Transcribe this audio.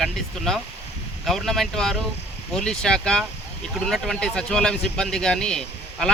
ఖండిస్తున్నాం. గవర్నమెంట్ వారు, పోలీస్ శాఖ, ఇక్కడ ఉన్నటువంటి సచివాలయం సిబ్బంది కానీ.